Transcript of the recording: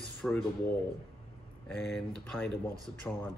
Through the wall, and the painter wants to try and